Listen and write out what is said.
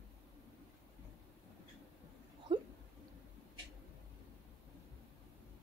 헐?